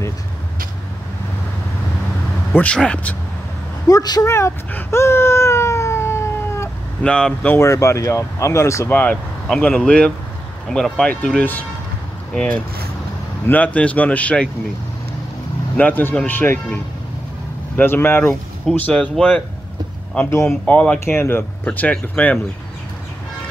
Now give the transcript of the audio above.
We're trapped. We're trapped. Ah! Nah, don't worry about it, y'all. I'm gonna survive. I'm gonna live. I'm gonna fight through this, and nothing's gonna shake me. Nothing's gonna shake me. Doesn't matter who says what. I'm doing all I can to protect the family.